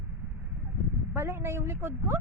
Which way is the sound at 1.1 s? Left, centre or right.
Right.